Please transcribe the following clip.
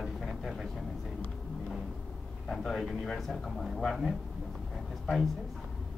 Diferentes regiones tanto de Universal como de Warner, en los diferentes países.